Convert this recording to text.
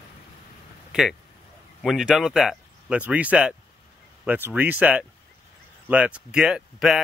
Okay, when you're done with that, let's reset. Let's reset. Let's get back.